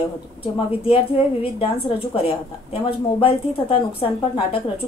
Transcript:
હતું, જેમાં વિદ્યાર્થીઓએ વિવિધ ડાન્સ રજૂ કર્યા હતા તેમજ મોબાઈલથી થતા નુકસાન પર નાટક રજૂ.